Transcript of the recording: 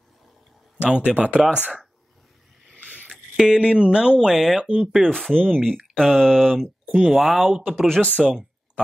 Há um tempo atrás. Ele não é um perfume com alta projeção. Tá?